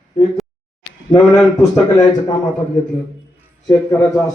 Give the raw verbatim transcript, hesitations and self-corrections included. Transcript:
एक नवीन नवीन पुस्तकं लिहायचं काम हातात घेतलं. शेतकऱ्याचं.